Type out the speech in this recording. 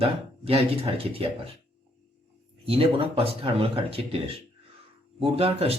Gel git hareketi yapar. Yine buna basit harmonik hareket denir. Burada arkadaşlar.